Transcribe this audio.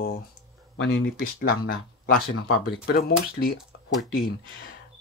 Maninipis lang na klase ng fabric. Pero mostly 14.